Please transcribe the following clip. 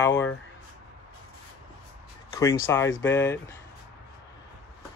Queen size bed.